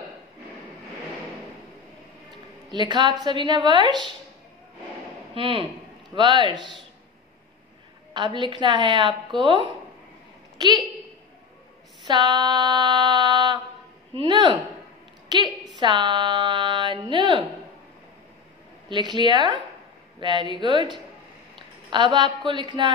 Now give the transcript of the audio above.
लिखा आप सभी ने वर्ष? वर्ष। अब लिखना है आपको कि सा न, किसान। लिख लिया? Very good. अब आपको लिखना।